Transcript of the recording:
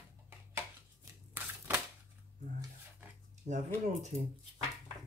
Voilà. La volonté.